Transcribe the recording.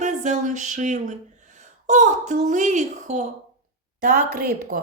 Залишили. От лихо! Так, рибко.